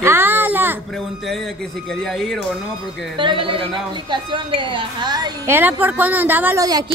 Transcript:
Ah, la... Le pregunté a ella que si quería ir o no, porque no Pero yo le di una explicación de ajá y... Era por cuando andaba lo de aquí.